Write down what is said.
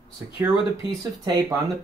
Secure with a piece of tape on the